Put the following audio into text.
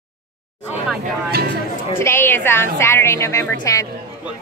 Oh my God. Today is Saturday, November 10th.